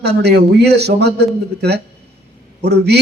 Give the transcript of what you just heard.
தன்னுடைய உயிரை சுமந்து இருக்கிற ஒரு.